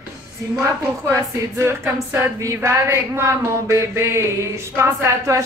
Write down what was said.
Dis-moi pourquoi c'est dur comme ça de vivre avec moi, mon bébé. Je pense à toi.